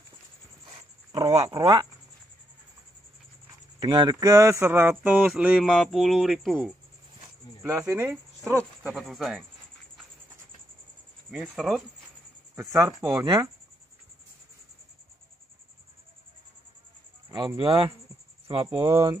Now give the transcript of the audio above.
Keroak-keroak dengan harga 150.000. Belah sini serut sahabat bonsai. Ini serut besar pohonnya. Alhamdulillah semua pohon.